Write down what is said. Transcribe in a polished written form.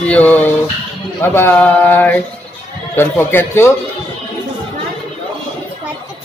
See you. Bye bye. Don't forget to